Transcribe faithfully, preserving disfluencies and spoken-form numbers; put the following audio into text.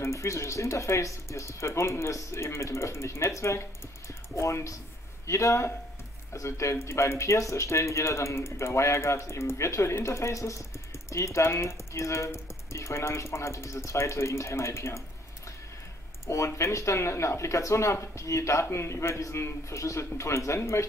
Ein physisches Interface, das verbunden ist eben mit dem öffentlichen Netzwerk, und jeder, also der, die beiden Peers erstellen jeder dann über WireGuard eben virtuelle Interfaces, die dann diese, die ich vorhin angesprochen hatte, diese zweite interne I P haben. Und wenn ich dann eine Applikation habe, die Daten über diesen verschlüsselten Tunnel senden möchte,